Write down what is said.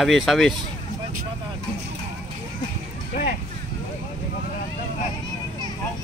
Habis, habis.